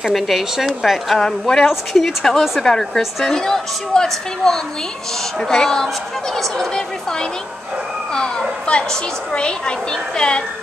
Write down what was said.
Recommendation, but what else can you tell us about her, Kristen? You know, she walks pretty well on leash. Okay. She probably used a little bit of refining, but she's great. I think that